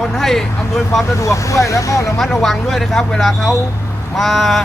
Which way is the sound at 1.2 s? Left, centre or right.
Left.